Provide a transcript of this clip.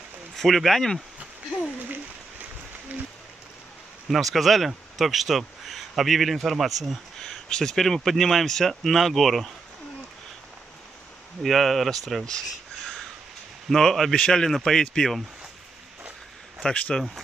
Фулиганим? Нам сказали, только что объявили информацию, что теперь мы поднимаемся на гору. Я расстроился. Но обещали напоить пивом. Так что.